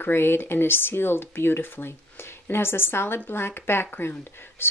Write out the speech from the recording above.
Grade and is sealed beautifully. It has a solid black background, so